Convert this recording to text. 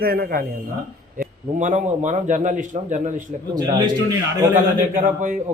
ఏదైనా కానీ అన్న, నువ్వు మనం జర్నలిస్టులం, జర్నలిస్టులకు నువ్వు జర్నలిస్టు, నేను అడగలేదని ఒకళ్ళ దగ్గర పోయి.